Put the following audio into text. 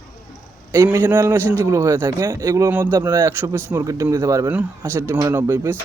এই manual machine যেগুলো হয়ে থাকে এগুলোর মধ্যে আপনারা 100 পিস মুরগির ডিম দিতে পারবেন, হাঁসের ডিম হলে 90 পিস।